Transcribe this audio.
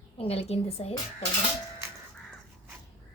எங்களுக்கு இந்த சைஸ் போதும்.